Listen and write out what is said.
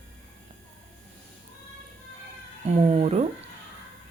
3.